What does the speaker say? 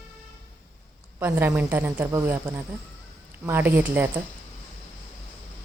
15 मिनटानंतर बघूया आपण आता. माठ घेतलं आहे आता.